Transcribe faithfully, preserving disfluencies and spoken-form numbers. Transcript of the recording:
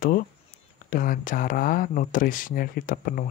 Itu dengan cara nutrisinya kita penuhi.